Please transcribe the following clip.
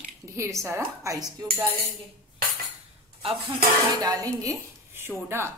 ढेर सारा ice cube डालेंगे। अब हम इसमें डालेंगे सोडा।